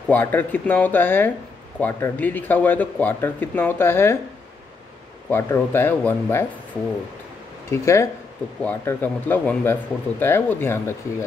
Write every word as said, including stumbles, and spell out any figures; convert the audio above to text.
Quarter कितना होता है? क्वार्टरली लिखा हुआ है तो क्वार्टर कितना होता है? क्वार्टर होता है one by fourth, ठीक है। तो क्वार्टर का मतलब one by fourth होता है, वो ध्यान रखिएगा।